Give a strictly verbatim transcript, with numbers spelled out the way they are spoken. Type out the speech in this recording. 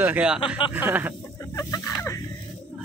हो गया।